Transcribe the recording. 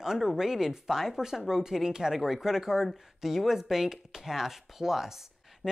Underrated 5% rotating category credit card, the US Bank Cash Plus.